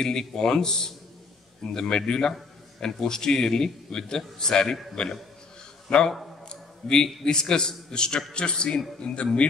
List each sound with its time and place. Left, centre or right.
0.0 s a man's voice: centre; by 9.5 s left